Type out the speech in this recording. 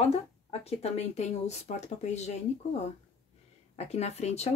Aqui também tem os porta-papel higiênico, ó. Aqui na frente a